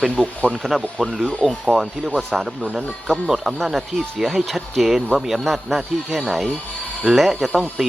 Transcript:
เป็นบุคคลคณะบุคคลหรือองค์กรที่เรียกว่าศาลรัฐธรรมนูญนั้นกำหนดอำนาจหน้าที่เสียให้ชัดเจนว่ามีอำนาจหน้าที่แค่ไหน และจะต้องตี